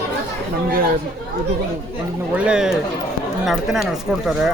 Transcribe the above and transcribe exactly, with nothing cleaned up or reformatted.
ನಮಗೆ ಇದು ಒಂದು ಒಳ್ಳೆ ನಡತೆನ ನಡೆಸ್ಕೊಡ್ತಾರೆ.